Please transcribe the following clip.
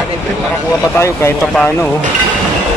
Siyempre, makakuha pa tayo kahit pa paano. Oh.